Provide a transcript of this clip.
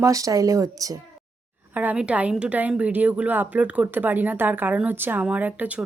স্টাইলে হচ্ছে। আর আমি time to time ভিডিওগুলো আপলোড করতে পারি না, তার কারণ হচ্ছে আমার একটা ছোট।